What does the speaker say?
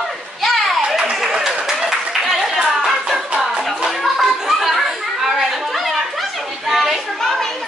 Yay! Good job. All right, one more. Wait for mommy.